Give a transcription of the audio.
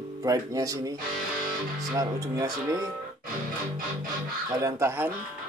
Brightnya sini, senar ujungnya sini, kalian tahan.